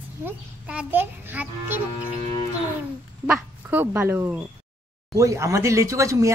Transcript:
তাদের হাতিম। বাহ, খুব ভালো। ওই আমাদের লিচু গাছে মেয়ে।